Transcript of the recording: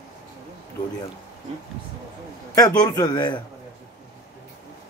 Doğru yani. He, doğru söyledi he.